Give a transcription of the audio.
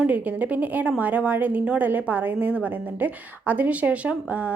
കൊണ്ടിരിക്കുന്നുണ്ട്. പിന്നെ എടാ മരവാഴ നിന്നോടല്ലേ പറയുന്നതെന്ന് പറയുന്നുണ്ട്. അതിനുശേഷം.